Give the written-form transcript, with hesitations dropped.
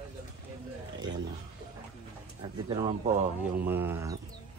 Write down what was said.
Ayan. At dito naman po yung mga